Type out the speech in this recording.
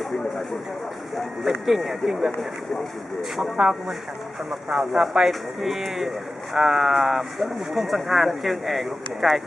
ไปกิ่งอ่ะกิ่งแบบเนี้ย มะพร้าวก็เหมือนกันต้นมะพร้าวถ้าไปที่ ทุ่งสังหารเชิงแอกไกล